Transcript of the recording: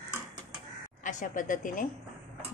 अशा पद्धतीने.